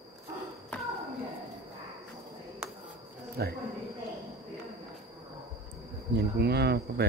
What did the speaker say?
Đây. Nhìn cũng có vẻ.